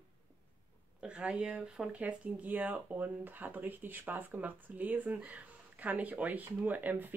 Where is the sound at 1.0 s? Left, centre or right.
Centre.